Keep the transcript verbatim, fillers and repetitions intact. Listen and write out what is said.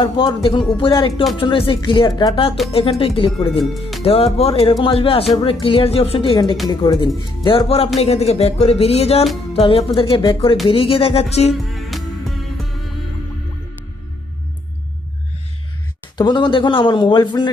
পর দেখুন উপরে আর একটি অপশন রয়েছে ক্লিয়ার ডাটা, তো এখানটায় ক্লিক করে দিন। দেওয়ার পর এরকম আসবে, আসার পরে ক্লিয়ার যে অপশনটি এখানটায় ক্লিক করে দিন। দেওয়ার পর আপনি এখান থেকে ব্যাক করে বেরিয়ে যান। তো আমি আপনাদেরকে ব্যাক করে বেরিয়ে গিয়ে দেখাচ্ছি। তো বন্ধুগণ দেখুন আমার মোবাইল ফোনের।